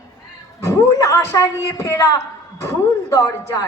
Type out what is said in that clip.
ভুল আশা নিয়ে ফেরা ভুল দরজায়।